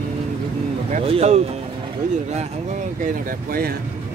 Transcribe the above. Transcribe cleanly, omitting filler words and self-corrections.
1,4 m. Bữa giờ ra không có cây nào đẹp quay hả?